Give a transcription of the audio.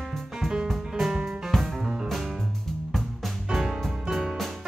(no speech)